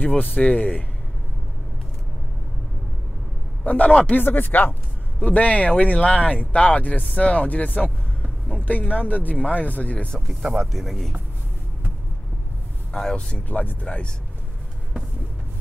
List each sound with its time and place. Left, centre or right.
0.0 s speech: left
3.6 s speech: left
4.1 s speech: left
5.2 s speech: left
10.4 s speech: centre
10.7 s speech: centre
12.9 s speech: centre